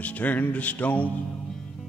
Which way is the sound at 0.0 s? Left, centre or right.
Left.